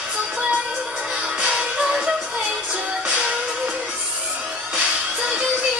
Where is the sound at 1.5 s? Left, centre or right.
Centre.